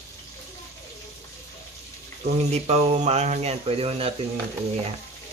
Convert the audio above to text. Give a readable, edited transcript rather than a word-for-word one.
Kung hindi pa ho maanghang yan, pwede ho natin.